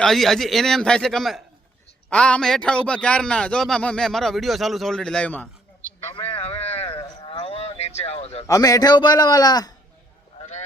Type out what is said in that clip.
હજી હજી એને એમ થાય છે કે અમે હેઠા ઊભા ક્યાર ના. જો મેં મારો વિડીયો ચાલુ છે ઓલરેડી લાઈવમાં. તમે હવે આવો, નીચે આવો જરા. અમે હેઠે ઊભા વાલા.